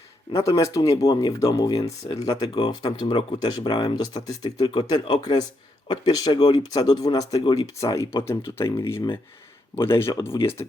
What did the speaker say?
Natomiast tu nie było mnie w domu, więc dlatego w tamtym roku też brałem do statystyk tylko ten okres od 1 lipca do 12 lipca i potem tutaj mieliśmy bodajże od 20.